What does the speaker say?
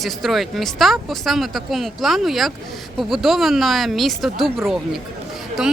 Строять міста по саме такому плану, як побудоване місто Дубровник. Тому